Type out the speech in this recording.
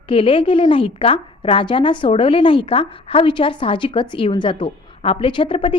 केले गेले नाहीत का? राजांना सोडवले नाही का? हा विचार साहजिकच येऊन जातो. आपले छत्रपती.